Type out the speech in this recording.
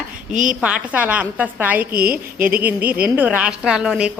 ఈ పాఠశాల అంత స్థాయికి ఎదిగింది. రెండు రాష్ట్రాల్లోని.